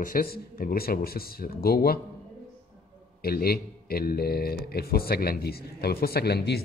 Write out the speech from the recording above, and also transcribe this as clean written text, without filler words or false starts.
Process، ال urethral process جوه الايه؟ ال fossa glandis. طب ال fossa glandis.